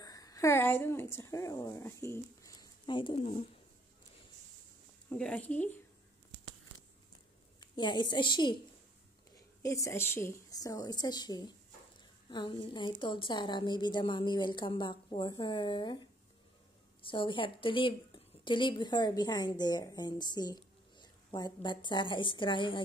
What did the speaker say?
Her, I don't know, it's a her or a he. I don't know. A he? Yeah, it's a she. It's a she. So it's a she. I told Sarah maybe the mommy will come back for her. So we have to leave her behind there and see what. But Sarah is crying.